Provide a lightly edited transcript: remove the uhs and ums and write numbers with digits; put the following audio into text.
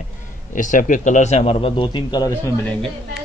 इस टाइप के कलर्स हैं हमारे पास, 2-3 कलर इसमें मिलेंगे।